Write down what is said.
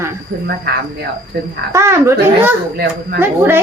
เพิ่นมาถามแล้วเพิ่นถาม ตามดูดิ เพิ่นให้ถูกแล้วเพิ่นมา แม่นผู้ใด